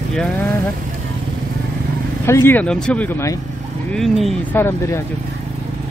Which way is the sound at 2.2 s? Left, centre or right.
Centre.